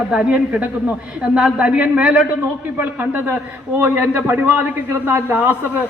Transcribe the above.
ധനികൻ കിടക്കുന്നു. എന്നാൽ ധനികൻ മേലോട്ട് നോക്കിയപ്പോൾ കണ്ടത്, ഓ, എന്റെ പടിവാതിക്ക് കിടന്ന ലാസർ.